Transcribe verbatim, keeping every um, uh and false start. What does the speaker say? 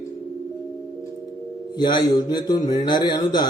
या योजनेतून मिळणारे अनुदान.